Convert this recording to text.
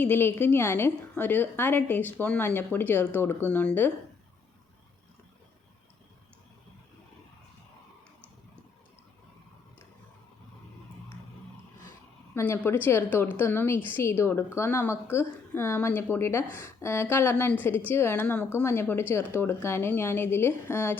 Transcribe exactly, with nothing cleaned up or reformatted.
ഇതിലേക്ക് ഞാൻ ഒരു അര ടീസ്പൂൺ മഞ്ഞൾപ്പൊടി ചേർത്ത് കൊടുക്കുന്നുണ്ട്. മഞ്ഞൾപ്പൊടി ചേർത്ത് കൊടുത്തൊന്ന് മിക്സ് ചെയ്ത് കൊടുക്കുക. നമുക്ക് മഞ്ഞൾപ്പൊടിയുടെ കളറിനനുസരിച്ച് വേണം നമുക്ക് മഞ്ഞൾപ്പൊടി ചേർത്ത് കൊടുക്കാൻ. ഞാനിതിൽ